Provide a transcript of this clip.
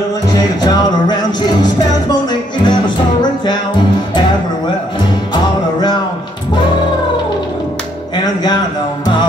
Like chickens all around. She spends money in every store in town, everywhere, all around. Ain't got no money.